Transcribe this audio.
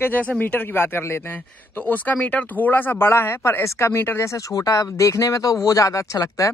जैसे मीटर की बात कर लेते हैं तो उसका मीटर थोड़ा सा बड़ा है, पर इसका मीटर जैसे छोटा देखने में तो वो ज़्यादा अच्छा लगता है।